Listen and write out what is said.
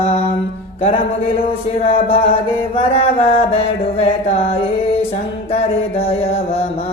ಕರಮುಗಿಲು ಶಿರಭಾಗಿ ವರವ ಬೇಡುವೆ ತಾಯಿ ಶಂಕರಿ ದಯವ.